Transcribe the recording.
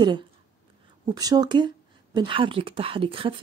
وبشوكة بنحرك تحريك خفيف.